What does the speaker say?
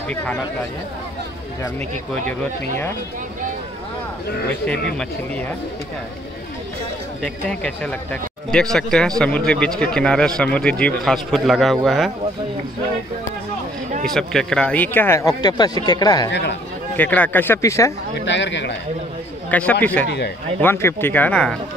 भी खाना चाहिए, डरने की कोई ज़रूरत नहीं है। वैसे भी मछली है, ठीक है। देखते हैं कैसा लगता है। देख सकते हैं समुद्री बीच के किनारे समुद्री जीव फास्ट फूड लगा हुआ है। ये सब केकड़ा, ये क्या है? ऑक्टोपस केकड़ा है। केकड़ा कैसा पीस है? टाइगर केकड़ा है। कैसा पीस है? 150 का है ना।